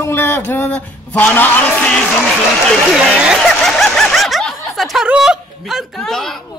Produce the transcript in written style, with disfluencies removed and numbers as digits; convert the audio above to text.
Le vana arsi zawng zawng te. Sa ṭha ru. Mit kuta.